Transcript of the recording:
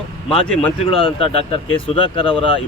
ಮಾಜಿ ಮಂತ್ರಿಗಳಾದಂಥ doctor K Sudhakar ಅವರ.